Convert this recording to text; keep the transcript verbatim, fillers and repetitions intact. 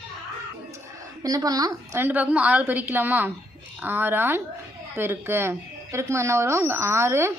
என்ன பண்ணலாம்? ரெண்டு பக்கமும் ஆறால் பெருக்கலாமா? ஆறால் பெருக்க. பெருக்கும்போது என்ன வரும்? இங்கே ஆறு.